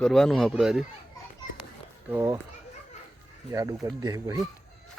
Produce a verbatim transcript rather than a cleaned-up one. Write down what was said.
કરવાનું આપણે હજી તો યાડું કરી દે પછી.